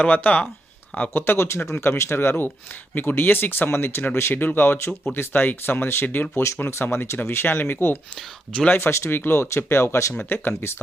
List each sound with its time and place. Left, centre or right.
0.0 s speech: centre
6.3 s speech: left